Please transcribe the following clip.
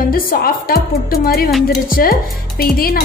வந்து சாஃப்டாக புட்டு மாதிரி வந்துருச்சு. இப்போ இதே.